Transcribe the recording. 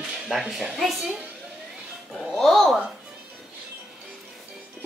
Dankeschön. I see. Oh.